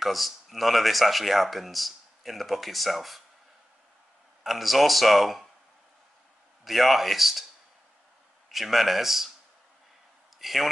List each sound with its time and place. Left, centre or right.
0.0 s speech: centre
4.4 s speech: centre
6.6 s speech: centre
8.5 s speech: centre
10.4 s speech: centre